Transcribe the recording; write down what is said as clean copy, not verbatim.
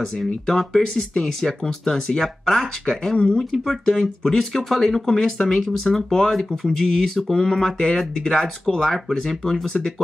Fazendo. Então a persistência, a constância e a prática é muito importante. Por isso que eu falei no começo também que você não pode confundir isso com uma matéria de grade escolar, por exemplo, onde você